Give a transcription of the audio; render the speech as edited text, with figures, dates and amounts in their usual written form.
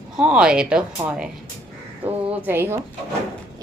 হয়, এটা হয়। তো যাই হোক।